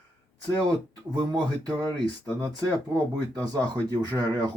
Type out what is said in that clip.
Це от вимоги терориста. На це пробують на Заході вже реагувати.